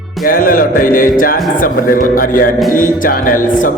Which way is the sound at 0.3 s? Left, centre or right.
Left.